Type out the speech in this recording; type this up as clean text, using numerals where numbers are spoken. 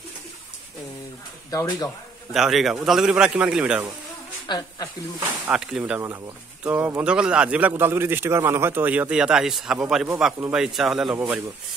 ডাউৰি গাঁও। ডাহৰি গাঁও। ওদালগুৰিৰ পৰা কিমান কিলোমিটাৰ হ'ব? 8 কিলোমিটাৰ। 8 কিলোমিটাৰমান হ'ব। তো বন্ধুসকল, যিবিলাক ওদালগুৰি ডিষ্ট্ৰিক্টৰ মানুহ হয়, তো সিহঁতে ইয়াতে আহি চাব পাৰিব বা কোনোবা ইচ্ছা হ'লে ল'ব পাৰিব।